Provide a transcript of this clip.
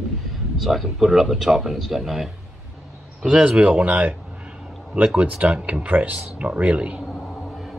So I can put it up the top and it's got no... Because as we all know, liquids don't compress, not really.